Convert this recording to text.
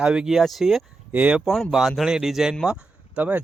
આવી ગયા છીએ, એ પણ બાંધણી ડિઝાઇનમાં. તમે.